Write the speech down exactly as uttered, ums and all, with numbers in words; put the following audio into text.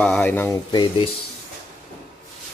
Bahay ng three days.